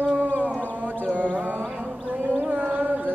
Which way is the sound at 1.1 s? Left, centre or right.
Right.